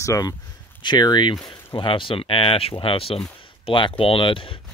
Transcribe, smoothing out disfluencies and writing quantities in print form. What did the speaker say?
Some cherry, we'll have some ash, we'll have some black walnut.